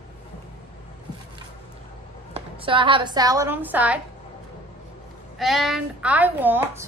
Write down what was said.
So I have a salad on the side, and I want